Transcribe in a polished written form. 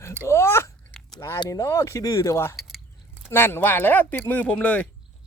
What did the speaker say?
โอ้ ปลานี่เนาะขี้ดื้อแต่ว่า นั่นว่าแล้วติดมือผมเลย